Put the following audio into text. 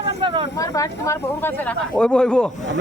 তোমার বাস তোমার বউর কাছে রাখা। ওইব ওইব।